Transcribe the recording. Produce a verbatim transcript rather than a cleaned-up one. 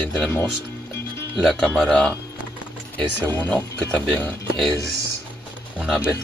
Tenemos la cámara S uno, que también es una